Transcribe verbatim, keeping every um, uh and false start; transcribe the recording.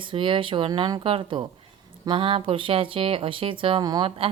सुयश वर्णन करतो. महापुरुषाचे असेच मत आहे.